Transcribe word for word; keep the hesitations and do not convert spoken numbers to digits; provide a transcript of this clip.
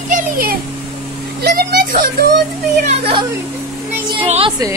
के लिए, लेकिन मैं तो दूध पी रहा था। नहीं है। स्ट्रॉ से।